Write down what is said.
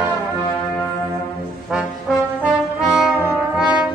(no speech)